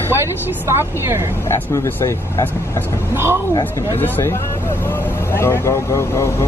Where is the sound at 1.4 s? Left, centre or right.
Left.